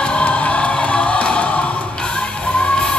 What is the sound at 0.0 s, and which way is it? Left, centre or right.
Music, left.